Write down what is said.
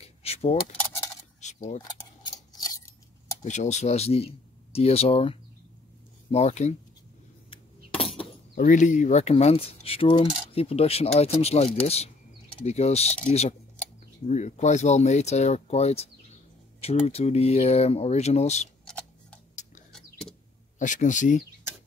Spork, which also has the TSR marking. I really recommend Sturm reproduction items like this, because these are quite well made. They are quite true to the originals, as you can see.